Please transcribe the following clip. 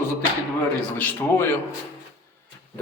За такі двері з лиштвою.